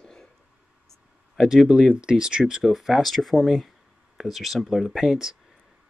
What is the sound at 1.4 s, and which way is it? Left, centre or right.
Speech, centre.